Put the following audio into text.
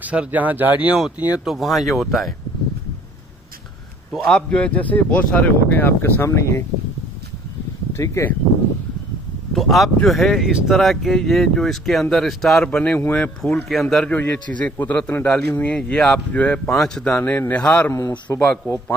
अक्सर जहाँ झाड़ियाँ होती हैं तो वहाँ ये होता है। तो आप जो है जैसे ये बहुत सारे हो गए आपके सामने ही हैं, ठीक है। तो आप जो है इस तरह के ये जो इसके अंदर स्टार बने हुए हैं, फूल के अंदर जो ये चीज़ें कुदरत ने डाली हुई हैं, ये आप जो है 5 दाने निहार मुंह सुबह को।